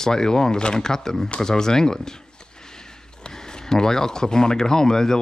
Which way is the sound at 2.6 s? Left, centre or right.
Left.